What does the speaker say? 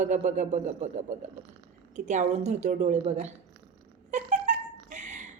बघा बघा बघा बघा बघा बघा, किती आवळून धरतो डोळे बघा.